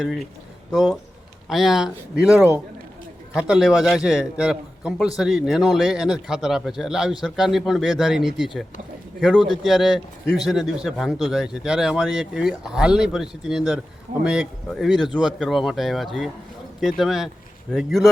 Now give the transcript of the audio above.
કરવી. તો અહીંયા ડીલરો ખાતર લેવા જાય છે ત્યારે કમ્પલસરી નેનો લે એને જ ખાતર આપે છે. એટલે આવી સરકારની પણ બેધારી નીતિ છે. ખેડૂત અત્યારે દિવસે ને દિવસે ભાંગતો જાય છે, ત્યારે અમારી એક એવી હાલની પરિસ્થિતિની અંદર અમે એક એવી રજૂઆત કરવા માટે આવ્યા છીએ કે તમે રેગ્યુલર.